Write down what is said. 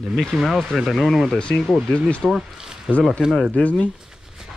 De Mickey Mouse, $39.95, Disney Store. Es de la tienda de Disney.